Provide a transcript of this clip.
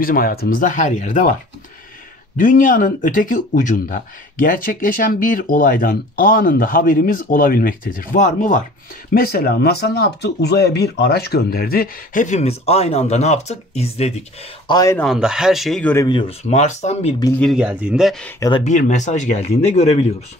Bizim hayatımızda her yerde var. Dünyanın öteki ucunda gerçekleşen bir olaydan anında haberimiz olabilmektedir. Var mı? Var. Mesela NASA ne yaptı? Uzaya bir araç gönderdi. Hepimiz aynı anda ne yaptık? İzledik. Aynı anda her şeyi görebiliyoruz. Mars'tan bir bildiri geldiğinde ya da bir mesaj geldiğinde görebiliyoruz.